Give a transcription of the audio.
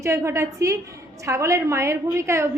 ঘটাচ্ছি। ছাগলের মায়ের ভূমিকায়।